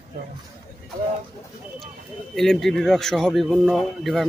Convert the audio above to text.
LMT বিভাগ সহ বিভিন্ন ডিপার্টমেন্ট।